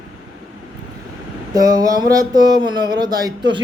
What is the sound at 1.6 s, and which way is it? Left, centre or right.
A man's voice, centre.